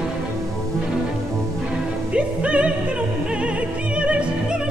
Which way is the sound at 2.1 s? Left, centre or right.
Right.